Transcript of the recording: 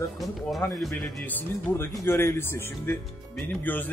Konuk Orhaneli Belediyesi'nin buradaki görevlisi. Şimdi benim gözlerim